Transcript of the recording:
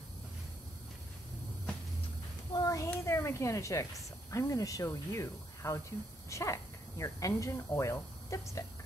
Well, hey there, Mechanichicks. I'm going to show you how to check your engine oil dipstick.